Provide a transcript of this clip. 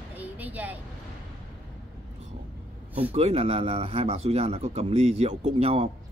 Thì đi về. Hôm cưới là hai bà Susan là có cầm ly rượu cùng nhau không?